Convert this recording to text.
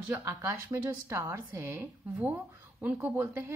जो आकाश में जो स्टार्स हैं वो उनको बोलते हैं।